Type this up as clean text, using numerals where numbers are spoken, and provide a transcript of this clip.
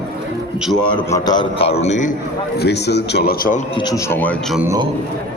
জোয়ার ভাটার কারণে ভেসেল চলাচল কিছু সময়ের জন্য।